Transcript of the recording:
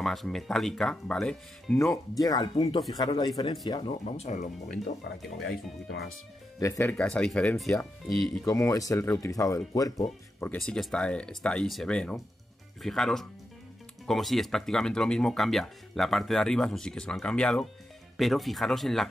Más metálica, ¿vale? No llega al punto, fijaros la diferencia, ¿no? Vamos a verlo un momento para que lo veáis un poquito más de cerca esa diferencia y cómo es el reutilizado del cuerpo, porque sí que está ahí, se ve, ¿no? Fijaros como sí, es prácticamente lo mismo, cambia la parte de arriba, eso sí que se lo han cambiado, pero fijaros en la